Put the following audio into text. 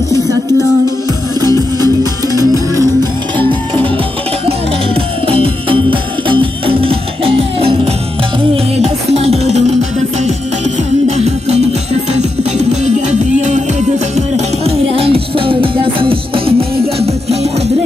Хатлон.